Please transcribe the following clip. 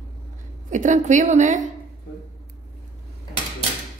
Foi tranquilo, né? Foi.